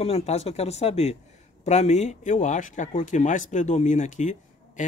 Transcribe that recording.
Comentários que eu quero saber. Para mim, eu acho que a cor que mais predomina aqui é